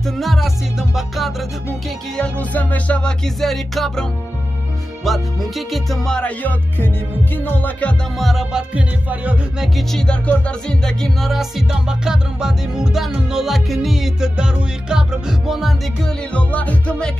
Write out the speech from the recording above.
Ту нарасидам ба қадрат, мумкин ки як рӯза мешава, ки зери қабрам. Баъд мумкин ки ту мара ёд кунӣ, мумкин нола карда мара бад кунӣ фарёд. Не ки чӣ дар кор дар зиндагим нарасидам ба қадрам, баъди мурданам нола кунӣ ту дар рӯи қабрам, монанди гули лола ту.